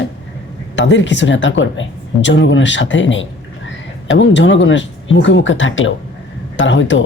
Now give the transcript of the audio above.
তাদের কিছু নেতাকর্মী জনগণের সাথে নেই এবং জনগণের মুখে মুখে থাকলেও তারা হয়তো।